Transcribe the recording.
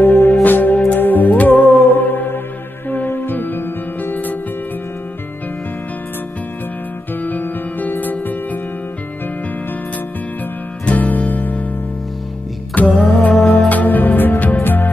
Ikaw.